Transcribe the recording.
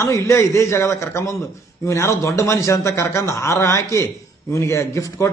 ಇಲ್ಲೇ ಇದೇ ಜಾಗದಾಗ ಕರ್ಕೊಂಬಂದು ಇವನ್ ಯಾರೋ ದೊಡ್ಡ ಮನುಷ್ಯ ಅಂತ ಕರ್ಕೊಂಡು ಹಾರ ಹಾಕಿ ಇವನಿಗೆ ಗಿಫ್ಟ್ ಕೊಟ್ಟು.